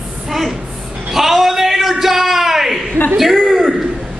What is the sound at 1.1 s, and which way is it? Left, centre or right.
A man's voice, centre.